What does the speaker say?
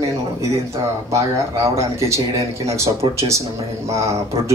నేను ఇది ఇంత బాగా రావడానికి, చేయడానికి నాకు సపోర్ట్ చేసిన మా ప్రొడ్యూసర్.